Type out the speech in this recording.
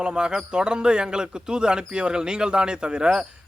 மூலமாக தொடர்ந்து எங்களுக்கு தூது அனுப்பியவர்கள் நீங்கள் தானே தவிர,